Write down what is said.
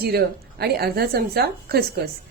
जिरं आणि अर्धा चमचा खसखस.